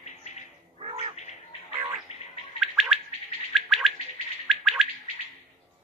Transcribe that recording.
(no speech)